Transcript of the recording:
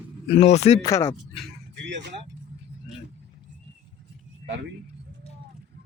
নসিব খারাপ। পারবি?